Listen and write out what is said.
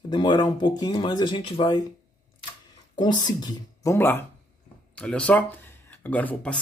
Vai demorar um pouquinho, mas a gente vai conseguir. Vamos lá. Olha só. Agora eu vou passar.